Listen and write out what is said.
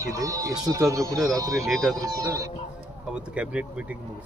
ಇದೆ. ಎಷ್ಟೊತ್ತಾದರೂ ಕೂಡ, ರಾತ್ರಿ ಲೇಟ್ ಆದರೂ ಕೂಡ ಅವತ್ತು ಕ್ಯಾಬಿನೆಟ್ ಮೀಟಿಂಗ್.